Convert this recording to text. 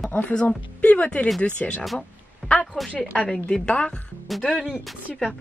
En faisant pivoter les deux sièges avant, accrochés avec des barres, deux lits superposés.